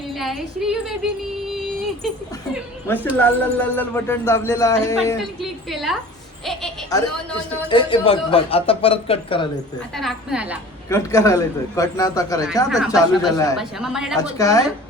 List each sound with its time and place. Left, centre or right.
0.2 s a woman's voice: centre
1.5 s music: centre
2.8 s a woman's voice: centre
6.4 s a sound: centre
6.9 s a man's voice: centre
9.9 s a woman's voice: centre
10.8 s a man's voice: centre
13.6 s a woman's voice: centre
14.2 s a man's voice: centre